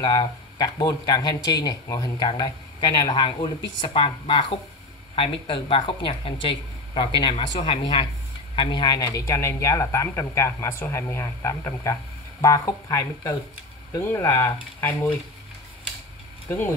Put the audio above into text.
Là carbon càng Henchi này, ngoại hình càng đây. Cây này là hàng Olympic Japan 3 khúc 2m4 3 khúc nha, Henchi. Rồi cây này mã số 22. 22 này để cho anh em giá là 800k, mã số 22 800k. 3 khúc 2m4, cứng là 20, cứng.